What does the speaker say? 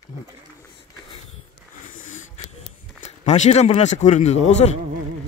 Mana shu yerdan bir narsa ko'rindi hozir.